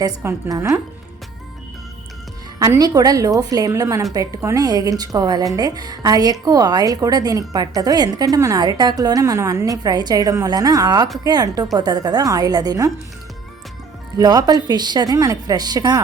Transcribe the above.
పెట్టేసుకుంటున్నాను. అన్నీ కూడా లో ఫ్లేమ్లో మనం పెట్టుకొని వేగించుకోవాలండి. ఎక్కువ ఆయిల్ కూడా దీనికి పట్టదు, ఎందుకంటే మన అరిటాకులోనే మనం అన్నీ ఫ్రై చేయడం వలన ఆకుకే అంటుకుపోతుంది కదా ఆయిల్ అదిను. లోపల ఫిష్ అది మనకి ఫ్రెష్గా.